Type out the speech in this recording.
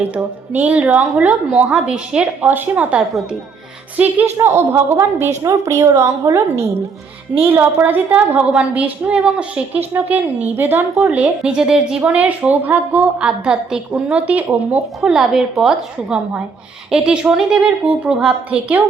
নীল রং হলো মহাবিশ্বের অসীমতার প্রতীক। শ্রীকৃষ্ণ ও ভগবান বিষ্ণুর প্রিয় রং হলো নীল। নীল অপরাজিতা ভগবান বিষ্ণু এবং শ্রীকৃষ্ণকে নিবেদন করলে নিজেদের জীবনের সৌভাগ্য, আধ্যাত্মিক উন্নতি ও মোক্ষ লাভের পথ সুগম হয়। এটি শনিদেবের কুপ্রভাব থেকেও।